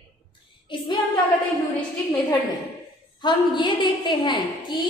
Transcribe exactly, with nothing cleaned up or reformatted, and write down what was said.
इसमें हम क्या करते हैं, ह्यूरिस्टिक मेथड में हम ये देखते हैं कि।